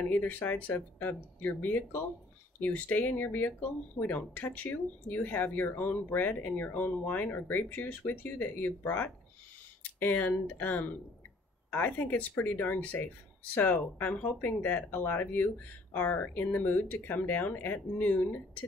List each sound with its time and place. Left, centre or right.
0.0 s speech: left